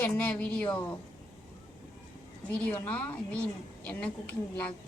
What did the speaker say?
என்ன வீடியோனா, ஐ மீன் என்ன cooking black.